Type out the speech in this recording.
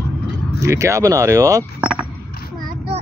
ये क्या बना रहे हो आप?